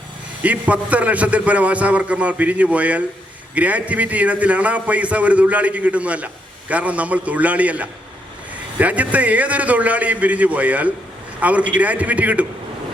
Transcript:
ഈ 10.5 ലക്ഷത്തിൽ പരം ആശാവർക്കർമാർ പിരിഞ്ഞു പോയാൽ ഗ്രാറ്റുവിറ്റി ഇനത്തിൽ അണാ പൈസ ഒരു തൊഴിലാളിക്കും കിട്ടുന്നതല്ല. കാരണം നമ്മൾ തൊഴിലാളിയല്ല. രാജ്യത്തെ ഏതൊരു തൊഴിലാളിയും പിരിഞ്ഞു പോയാൽ അവർക്ക് ഗ്രാറ്റുവിറ്റി കിട്ടും.